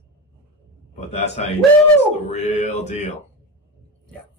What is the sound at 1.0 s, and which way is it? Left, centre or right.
Speech, centre.